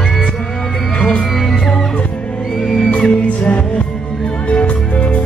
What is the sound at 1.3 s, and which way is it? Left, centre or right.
Music, centre.